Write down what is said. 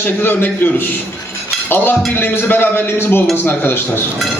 Şekilde örnekliyoruz. Allah birliğimizi, beraberliğimizi bozmasın arkadaşlar.